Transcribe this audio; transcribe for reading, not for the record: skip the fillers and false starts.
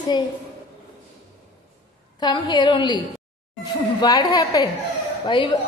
Say. Come here only. What happened? Why?